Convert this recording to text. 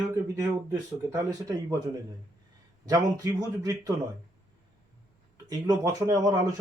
বিধেয় উদ্দেশ্যকে, তাহলে সেটা ই বচনে যায়। যেমন ত্রিভুজ বৃত্ত নয়, এগুলো বচনে আমার আলোচনা।